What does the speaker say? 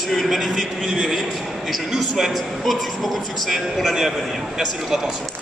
Une magnifique nuit numérique et je nous souhaite beaucoup, beaucoup de succès pour l'année à venir. Merci de votre attention.